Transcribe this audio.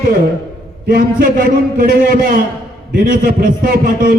ते आमचं काढून कडेगावला देण्याचा प्रस्ताव पाठवला.